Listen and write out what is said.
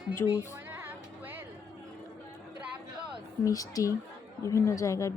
Juice, মিষ্টি, বিভিন্ন জায়গার।